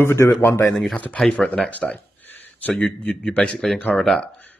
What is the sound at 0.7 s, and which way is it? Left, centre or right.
Speech, centre.